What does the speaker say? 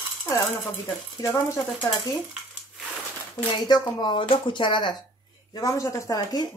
Nada, unos poquitos. Y lo vamos a tostar aquí, puñadito, como 2 cucharadas. Lo vamos a tostar aquí.